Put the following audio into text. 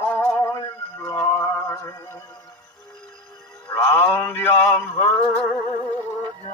All is bright round yon virgin.